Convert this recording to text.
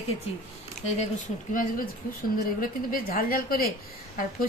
রেখেছি। এই দেখুন শুটকি মাছগুলো খুব সুন্দর, এগুলো কিন্তু বেশ ঝাল ঝাল করে আর।